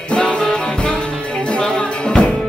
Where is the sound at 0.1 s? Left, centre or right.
Centre.